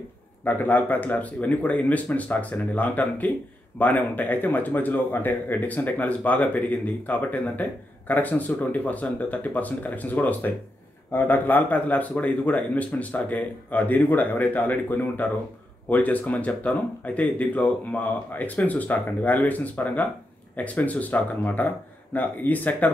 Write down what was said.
Doctor Lal path labs ఇవన్నీ కూడా investment stocks అండి, లాంగ్ టర్మ్కి బాగానే ఉంటాయి. అయితే మధ్య మధ్యలో అంటే డిక్సన్ టెక్నాలజీ బాగా పెరిగింది కాబట్టి ఏంటంటే కరెక్షన్స్ 20%, 30% కరెక్షన్స్ కూడా వస్తాయి. Doctor Lal path labs కూడా ఇది కూడా ఇన్వెస్ట్మెంట్ స్టాకే. దీన్ని కూడా ఎవరైతే ఆల్రెడీ కొని ఉంటారో హోల్డ్ చేసుకోమని చెప్తాను. అయితే దీంట్లో మా ఎక్స్పెన్సివ్ స్టాక్ అండి, వాల్యుయేషన్స్ పరంగా ఎక్స్పెన్సివ్ స్టాక్ అనమాట. ఈ సెక్టర్.